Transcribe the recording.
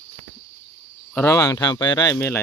ระหว่างทางไปไร่มีหลาย